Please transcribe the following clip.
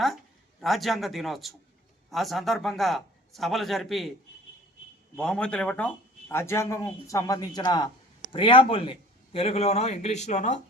రాజ్యాంగ దినోత్సవం. ఆ సందర్భంగా సభలు జరిపి బహుమతులు ఇవ్వటం, రాజ్యాంగం సంబంధించిన ప్రియాంబుల్ని తెలుగులోనో ఇంగ్లీష్లోనో.